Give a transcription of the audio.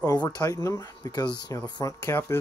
Over tighten them because, you know, the front cap is